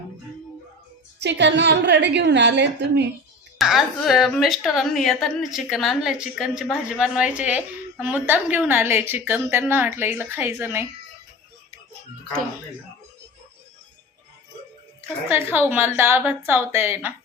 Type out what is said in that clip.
Chicken already घेऊन आले तुम्ही. आज मिस्टरांनी येताना चिकन आणलंय, चिकनची भाजी बनवायची आहे. मुद्दाम घेऊन आले चिकन, त्यांना वाटलं हिला खायचं नाही. कसं काय खाऊ, मला डाळ भात चावता येईना.